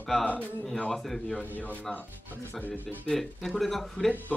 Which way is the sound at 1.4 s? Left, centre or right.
Left.